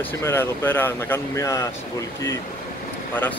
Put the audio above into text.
Σήμερα εδώ πέρα να κάνουμε μια συμβολική παράσταση.